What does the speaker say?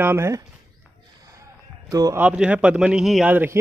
नाम है, तो आप जो है पद्मिनी ही याद रखिए।